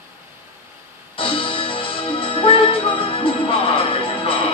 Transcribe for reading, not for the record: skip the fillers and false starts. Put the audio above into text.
Welcome to Mario Kart.